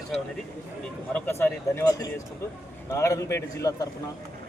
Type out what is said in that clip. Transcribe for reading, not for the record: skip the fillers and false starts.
అనేది మీకు మరొకసారి ధన్యవాదాలు తెలియజేసుకుంటూ నారాయణపేట జిల్లా తరఫున.